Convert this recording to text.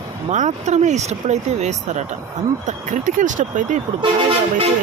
మాత్రమే ఈ స్టెప్పులు అయితే వేస్తారట. అంత క్రిటికల్ స్టెప్ అయితే ఇప్పుడు బాలయ్య బాబు అయితే.